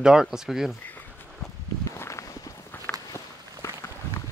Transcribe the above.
Dark, let's go get them.